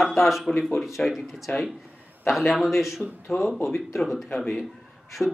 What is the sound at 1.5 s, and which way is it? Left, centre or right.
Speech, left.